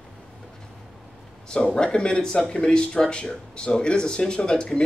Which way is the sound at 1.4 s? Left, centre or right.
Centre.